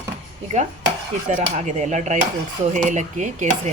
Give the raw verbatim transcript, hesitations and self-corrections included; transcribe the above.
ಈಗ ಈ ಥರ ಆಗಿದೆ ಎಲ್ಲ ಡ್ರೈ ಫ್ರೂಟ್ಸು, ಏಲಕ್ಕಿ, ಕೇಸರಿ.